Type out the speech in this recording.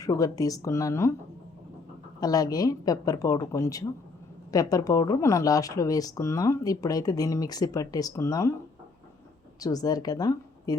Sugar తీసుకున్నాను. అలాగే pepper powder కొంచెం, పెప్పర్ పౌడర్ మనం లాస్ట్లో వేసుకుందాం. ఇప్పుడైతే దీన్ని మిక్సీ పట్టేసుకుందాం. చూసారు కదా, ఇది.